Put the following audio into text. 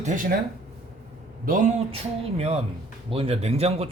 대신에 너무 추우면 뭐 이제 냉장고.